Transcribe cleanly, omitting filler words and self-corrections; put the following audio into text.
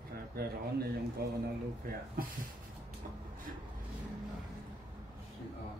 ព្រះរហនខ្ញុំក៏នៅលោកភៈ។